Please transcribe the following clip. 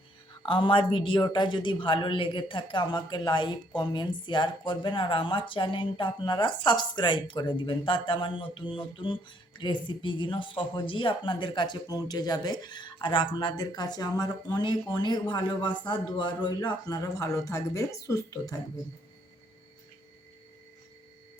আমার ভিডিওটা যদি ভালো লেগে থাকে আমাকে like, comment, share করবেন, আর আমার চ্যানেলটা আপনারা সাবস্ক্রাইব করে দিবেন, তাতে আমার নতুন নতুন রেসিপিগুলো সহজেই আপনাদের কাছে পৌঁছে যাবে। আর আপনাদের কাছে আমার অনেক অনেক ভালোবাসা, দোয়া রইল। আপনারা ভালো থাকবেন, সুস্থ থাকবেন।